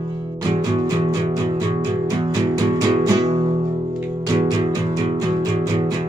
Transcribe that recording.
(no speech)